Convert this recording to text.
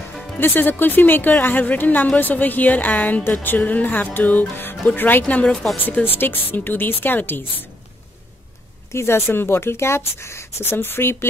This is a kulfi maker. I have written numbers over here and the children have to put right number of popsicle sticks into these cavities. These are some bottle caps, so some free play.